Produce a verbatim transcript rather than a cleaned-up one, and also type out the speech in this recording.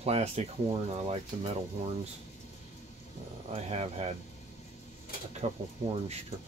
Plastic horn. I like the metal horns. Uh, I have had a couple horns stripped.